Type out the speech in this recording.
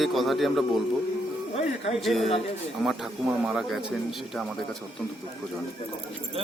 এই কথাটি আমরা বলবো যে আমার ঠাকুমা মারা গেছেন, সেটা আমাদের কাছে অত্যন্ত দুঃখজনক।